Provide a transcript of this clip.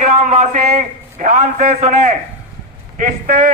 ग्रामवासी ध्यान से सुने। इश्ते।